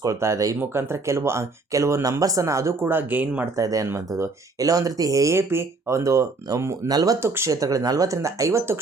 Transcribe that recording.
ಕೊಳ್ತಾ ಇದೆ. ಈ ಮುಖಾಂತರ ಕೆಲವು ನಂಬರ್ಸನ್ನು ಅದು ಕೂಡ ಗೈನ್ ಮಾಡ್ತಾ ಇದೆ ಅನ್ನುವಂಥದ್ದು. ಎಲ್ಲ ಒಂದು ರೀತಿ AAP ಒಂದು 40 ಕ್ಷೇತ್ರಗಳು, 40ರಿಂದ 50.